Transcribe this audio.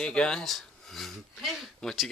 Hey guys, what you